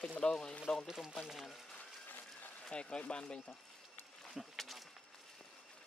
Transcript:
ពេញម្ដងហើយម្ដងទៀតកុំបញ្ហាតែក្រោយបានវិញសោះ។